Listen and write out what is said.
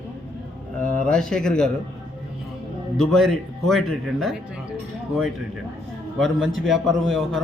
రాజశేఖర్ గారు Dubai, Kuwait return, Kuwait return. వారు మంచి వ్యాపారం వ్యవహారం.